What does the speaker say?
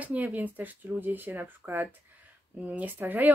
Więc też ci ludzie się na przykład nie starzeją.